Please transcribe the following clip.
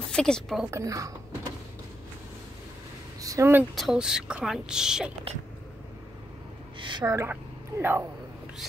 I think it's broken. Cinnamon Toast Crunch Shake. Sherlock Gnomes.